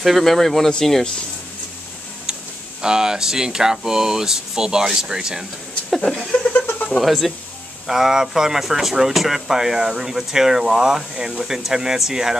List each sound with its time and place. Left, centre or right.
0.0 s speech: centre
2.8 s speech: centre
5.9 s speech: centre
6.4 s a sound: left
7.0 s speech: centre